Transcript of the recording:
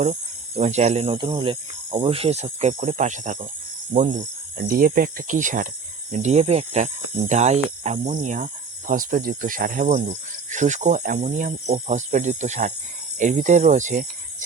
করো এবং চ্যানেলে নতুন হলে অবশ্যই সাবস্ক্রাইব করে পাশে থাকো। বন্ধু, ডিএপি একটা কী সার? ডিএপি একটা ডাই অ্যামোনিয়া ফসফেটযুক্ত সার। হ্যাঁ বন্ধু, শুষ্ক অ্যামোনিয়াম ও ফসফেটযুক্ত সার। এর ভিতরে রয়েছে।